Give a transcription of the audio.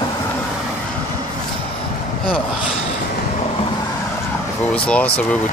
If it was Liza, we would